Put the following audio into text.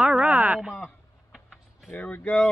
All right. Here we go.